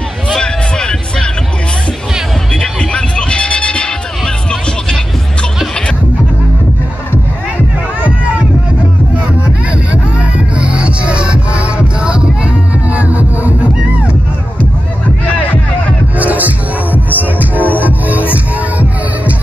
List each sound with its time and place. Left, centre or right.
0.3 s music: centre
2.5 s music: centre
9.8 s music: right
16.2 s music: right